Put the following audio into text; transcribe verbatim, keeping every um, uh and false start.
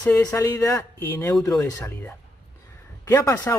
De salida y neutro de salida. ¿Qué ha pasado?